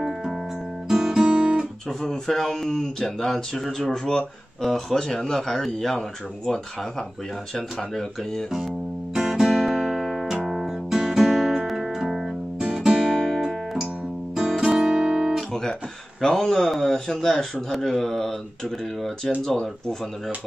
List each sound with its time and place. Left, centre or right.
0.8 s guitar: centre
2.0 s speech: centre
9.1 s music: centre
14.8 s guitar: right
16.2 s a sound: centre
16.7 s speech: centre
19.4 s speech: centre